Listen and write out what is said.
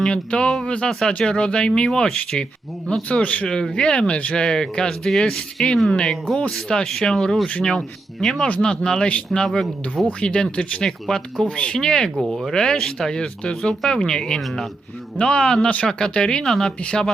To w zasadzie rodzaj miłości. No cóż, wiemy, że każdy jest inny, gusta się różnią. Nie można znaleźć nawet dwóch identycznych płatków śniegu. Reszta jest zupełnie inna. No a nasza Katerina napisała